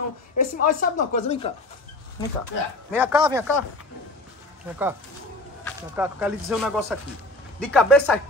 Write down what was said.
Esse, mas sabe uma coisa? Vem cá. Vem cá. Vem cá, vem cá. Vem cá. Vem cá, que eu quero lhe dizer um negócio aqui. De cabeça.